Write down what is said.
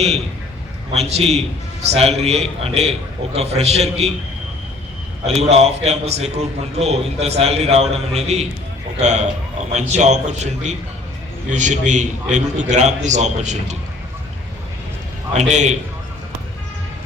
మంచి శాలరీయే. అంటే ఒక ఫ్రెషర్కి, అది కూడా ఆఫ్ క్యాంపస్ రిక్రూట్మెంట్లో ఇంత శాలరీ రావడం అనేది ఒక మంచి opportunity. You should be able to grab this opportunity. అంటే.